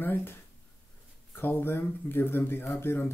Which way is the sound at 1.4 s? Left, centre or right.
Left.